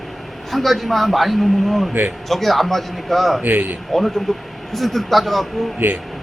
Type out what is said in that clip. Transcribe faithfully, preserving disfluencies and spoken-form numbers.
한 가지만 많이 넣으면은 네. 저게 안 맞으니까 예, 예. 어느 정도 퍼센트를 따져갖고 예.